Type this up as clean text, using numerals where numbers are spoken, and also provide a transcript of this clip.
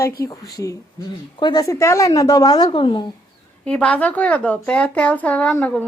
কি খুশি। কইতাছি তেল আইনা দাও, বাজার করবো। এই বাজার কইরা দাও, তেল ছাড়া রান্না করবো।